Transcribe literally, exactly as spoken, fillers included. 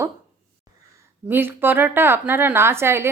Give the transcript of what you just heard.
Milk পাউডারটা আপনারা না চাইলে।